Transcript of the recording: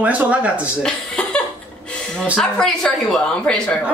That's all I got to say. You know what I'm saying? I'm pretty sure he will. I'm pretty sure he will.